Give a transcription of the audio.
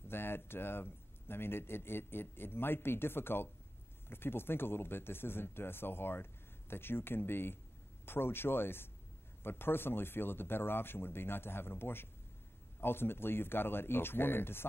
That, I mean, it might be difficult, but if people think a little bit, this isn't so hard, that you can be pro-choice, but personally feel that the better option would be not to have an abortion. Ultimately, you've got to let each woman decide.